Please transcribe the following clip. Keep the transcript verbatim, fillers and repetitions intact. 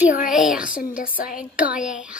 your ass in this guy.